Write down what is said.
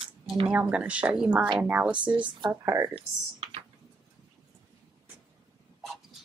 And now I'm going to show you my analysis of hers.